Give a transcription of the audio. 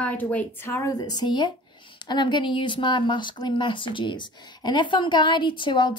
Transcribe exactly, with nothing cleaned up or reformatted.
Rider-Waite Tarot that's here, and I'm going to use my masculine messages. And if I'm guided to, I'll